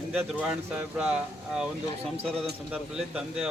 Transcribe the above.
ಹಿಂದೆ ಧ್ರುವಣ್ಣ ಸಾಹೇಬ್ರ ಒಂದು ಸಂಸಾರದ ಸಂದರ್ಭದಲ್ಲಿ ತಂದೆ.